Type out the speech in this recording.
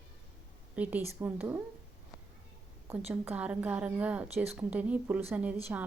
ఈ టీ స్పూన్తో కొంచెం కారం కారంగా చేసుకుంటేనే ఈ పులుసు అనేది చాలా.